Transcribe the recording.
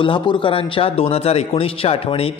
कोल्हापूरकरांच्या 2019च्या आठवणीत.